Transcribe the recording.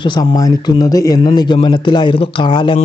സമ്മാനിക്കുന്നത് എന്ന നിഗമനത്തിലായിരുന്നു കാലങ്ങൾ.